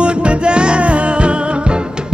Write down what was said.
Put me down.